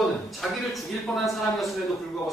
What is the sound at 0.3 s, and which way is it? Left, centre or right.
Speech, centre.